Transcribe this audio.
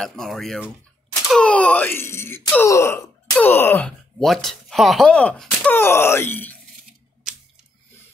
Mario. What? Ha ha!